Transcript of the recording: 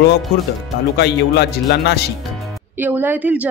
खुर्द, तालुका येवला, जिल्हा नाशिक. येवला येथील.